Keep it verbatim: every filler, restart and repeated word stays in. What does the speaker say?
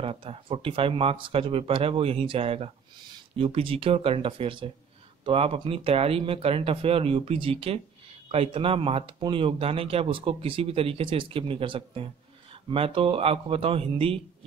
आता है। Forty five marks का जो पेपर है वो यहीं से आएगा, यूपी जीके और करंट अफेयर से। तो आप अपनी तैयारी में करंट अफेयर और यूपी जीके का इतना महत्वपूर्ण योगदान है कि आप उसको किसी भी तरीके से स्किप नहीं कर सकते हैं। मैं तो आपको बताऊं, हिंदी।